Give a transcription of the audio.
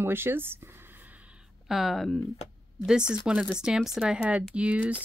Wishes. This is one of the stamps that I had used.